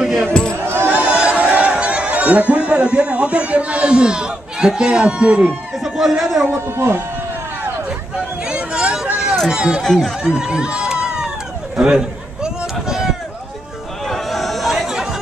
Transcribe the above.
La culpa la tiene otro carnal ese de Chaos City. ¿Eso fue adrede o what the fuck? Sí. A ver.